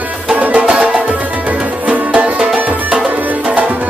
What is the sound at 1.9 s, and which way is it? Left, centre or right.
Music, right.